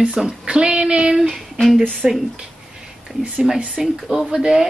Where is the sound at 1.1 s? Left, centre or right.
Centre.